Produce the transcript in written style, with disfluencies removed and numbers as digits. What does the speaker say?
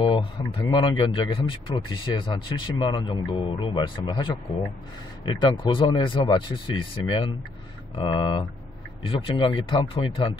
한 100만원 견적에 30% DC에서 한 70만원 정도로 말씀을 하셨고, 일단 고선에서 맞출 수 있으면 유속증강기 탐 포인트 한